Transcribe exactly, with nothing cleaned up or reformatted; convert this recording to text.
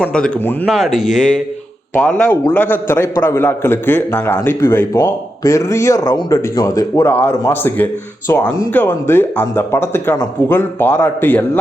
பண்ணுறதுக்கு முன்னாடியே பல உலக திரைப்பட விழாக்களுக்கு நாங்கள் அனுப்பி வைப்போம். பெரிய ரவுண்ட் அடிக்கும் அது ஒரு ஆறு மாதத்துக்கு. ஸோ அங்கே வந்து அந்த படத்துக்கான புகழ் பாராட்டு எல்லாம்.